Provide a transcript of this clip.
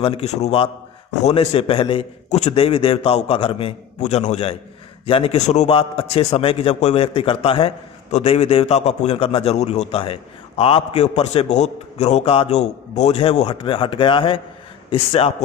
जीवन की शुरुआत होने से पहले कुछ देवी देवताओं का घर में पूजन हो जाए, यानी कि शुरुआत अच्छे समय की जब कोई व्यक्ति करता है तो देवी देवताओं का पूजन करना जरूरी होता है। आपके ऊपर से बहुत ग्रहों का जो बोझ है वो हट गया है, इससे आपको।